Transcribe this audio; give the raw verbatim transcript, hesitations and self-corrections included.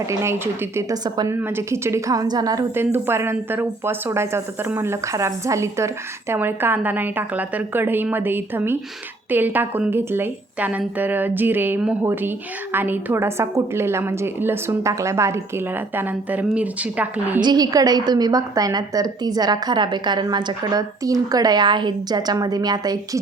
न्यायची होती. ते तसं पण म्हणजे खिचडी खाऊन जाणार होते आणि दुपारनंतर उपवास सोडायचा होता, तर म्हणलं खराब झाली तर, त्यामुळे कांदा नाही टाकला. तर कढईमध्ये इथं मी तेल टाकून घेतलं आहे. त्यानंतर जिरे, मोहरी आणि थोडासा कुटलेला म्हणजे लसूण टाकला बारीक केलेला. त्यानंतर मिरची टाकली. जी ही कढई तुम्ही बघताय ना, तर ती जरा खराब आहे, कारण माझ्याकडं तीन कढया आहेत ज्याच्यामध्ये मी आता एक खिचडी.